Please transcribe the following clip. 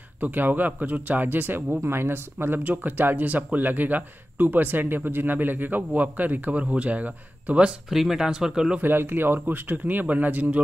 तो क्या होगा, आपका जो चार्जेस है वो माइनस, मतलब जो चार्जेस आपको लगेगा 2% या फिर जितना भी लगेगा वो आपका रिकवर हो जाएगा। तो बस फ्री में ट्रांसफ़र कर लो फिलहाल के लिए, और कोई ट्रिक नहीं है, वरना जिन जो।